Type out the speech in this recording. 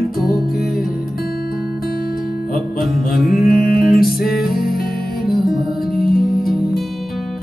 तोके अपन मन से न मानी।